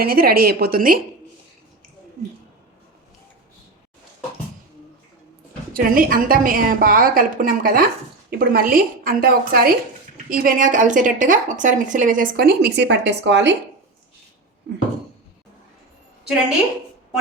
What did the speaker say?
అనేది రెడీ అయిపోతుంది. చూడండి, అంతా బాగా కలుపుకున్నాం కదా. ఇప్పుడు మళ్ళీ అంతా ఒకసారి ఈవెన్గా కలిసేటట్టుగా ఒకసారి మిక్సీలో వేసేసుకొని మిక్సీ పట్టేసుకోవాలి. చూడండి.